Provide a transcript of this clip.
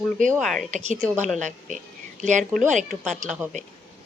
ফুলবেও আর এটা খেতেও ভালো লাগবে, লেয়ারগুলো আর একটু পাতলা হবে।